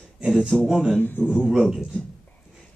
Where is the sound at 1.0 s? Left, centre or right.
Left.